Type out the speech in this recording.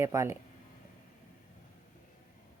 వేపాలి.